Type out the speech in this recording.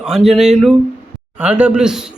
Anjaneyulu, RWS.